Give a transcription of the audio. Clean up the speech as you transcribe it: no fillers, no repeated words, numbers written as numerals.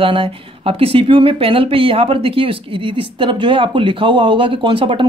लगाना है। आपकी सीपीयू में पैनल पे यहाँ पर देखिए इस तरफ जो है आपको लिखा हुआ होगा कि कौन सा बटन।